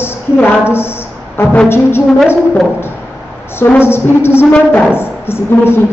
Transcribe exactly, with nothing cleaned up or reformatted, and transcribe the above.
Criados a partir de um mesmo ponto. Somos espíritos imortais, que significa